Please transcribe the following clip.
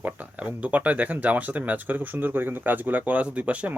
দোপাট্টা। এবং দোপাট্টায় দেখেন জামার সাথে ম্যাচ করে খুব সুন্দর করে কিন্তু কাজগুলো করা আছে দুই পাশে।